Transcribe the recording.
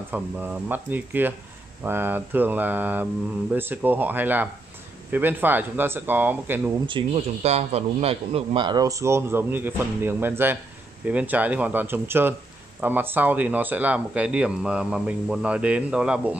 Phẩm mắt như kia và thường là Beseco họ hay làm. Phía bên phải chúng ta sẽ có một cái núm chính của chúng ta, và núm này cũng được mạ rose gold giống như cái phần niềng benzen. Phía bên trái thì hoàn toàn trống trơn. Và mặt sau thì nó sẽ là một cái điểm mà mình muốn nói đến, đó là bộ.